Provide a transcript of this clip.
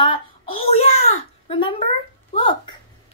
Oh yeah! Remember? Look.